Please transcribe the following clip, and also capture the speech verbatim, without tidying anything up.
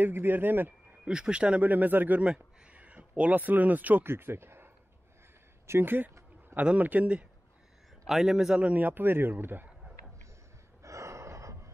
Ev gibi yerde hemen üç beş tane böyle mezar görme olasılığınız çok yüksek. Çünkü adamlar kendi aile mezarlarını yapıveriyor burada.